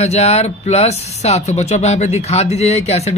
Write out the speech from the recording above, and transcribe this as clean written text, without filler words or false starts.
1000 plus 700। बच्चों आप यहाँ पे दिखा दीजिए कैसे।